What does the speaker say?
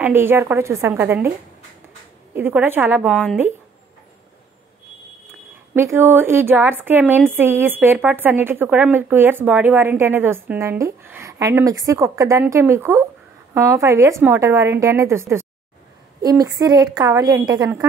And ఈ jar కూడా చూసాం కదండి, ఇది కూడా చాలా బాగుంది. మీకు ఈ జార్స్కి మీన్స్ ఈ స్పేర్ పార్ట్స్ అన్నిటికీ కూడా మీకు 2 years body warranty అనేది వస్తుందండి. అండ్ మిక్సీకి ఒక్కదానికే మీకు 5 years motor warranty అనేది వస్తుంది. ఈ మిక్సీ రేట్ కావాలి అంటే కనుక.